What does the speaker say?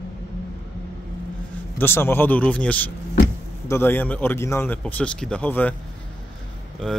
Do samochodu również dodajemy oryginalne poprzeczki dachowe.